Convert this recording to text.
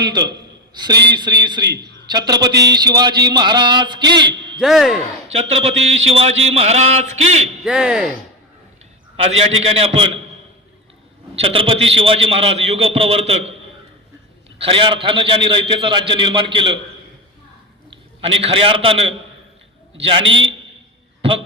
श्री श्री श्री छत्रपती शिवाजी महाराज की जय. छत्रपती शिवाजी महाराज की जय. आज या ठिकाणी आपण छत्रपती शिवाजी महाराज युगप्रवर्तक, खऱ्या अर्थानं ज्यांनी रयतेचं राज्य निर्माण केलं आणि खऱ्या अर्थानं ज्यांनी फक्त